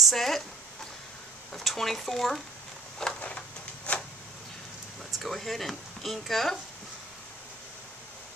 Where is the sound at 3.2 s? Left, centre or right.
Left.